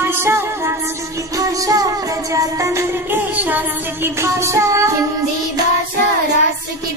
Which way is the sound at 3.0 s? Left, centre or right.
Right.